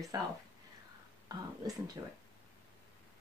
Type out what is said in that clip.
Yourself. Listen to it.